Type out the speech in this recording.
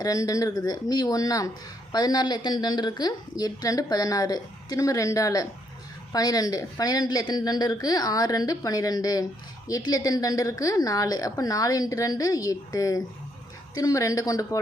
ரெண்டு ரெண்டு இருக்குது. மீதி ஒன்றா? 16இல் எத்தனை ரெண்டு இருக்குது? எட்டு ரெண்டு 16. திரும்ப ரெண்டால் 12. 12இல் எத்தனை ரெண்டு இருக்குது? ஆறு ரெண்டு 12. எட்டில் எத்தனை ரெண்டு இருக்குது? நாலு. அப்போ நாலு இன்ட்டு ரெண்டு எட்டு. திரும்ப ரெண்டு கொண்டு போகலாம்.